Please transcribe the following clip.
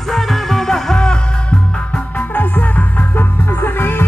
Sana mau bahak rasa seni.